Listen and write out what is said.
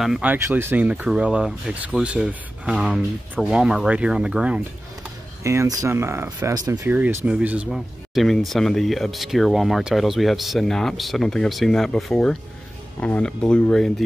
I'm actually seeing the Cruella exclusive for Walmart right here on the ground, and some Fast and Furious movies as well. Seeing some of the obscure Walmart titles, we have Synapse. I don't think I've seen that before on Blu-ray and